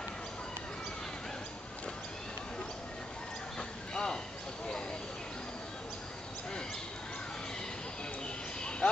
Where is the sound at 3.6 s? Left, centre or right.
Centre.